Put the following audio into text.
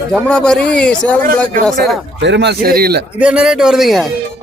Jamunapari Salem black கிராஸா? Perumal சரியில்லை. இது என்ன ரேட் வருதுங்க?